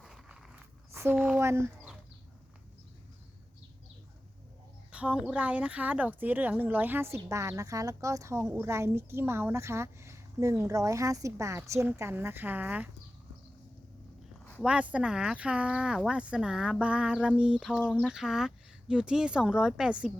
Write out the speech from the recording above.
ส่วน ทองอุไรนะคะ ดอกสีเหลือง 150 บาทนะคะ แล้วก็ทองอุไรมิกกี้เมาส์นะคะ 150 บาทเช่นกันนะคะ วาสนาค่ะ วาสนาบารมีทองนะคะ อยู่ที่ 280